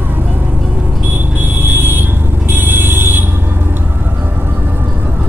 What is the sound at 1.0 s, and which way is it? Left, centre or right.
Smoke detector, right.